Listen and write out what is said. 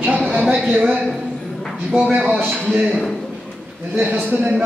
Ked emekê we ji bo vê aştiyê rêxistinên me.